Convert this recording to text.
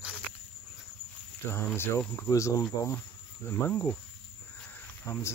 Da haben sie auch einen größeren Baum. Mango haben sie.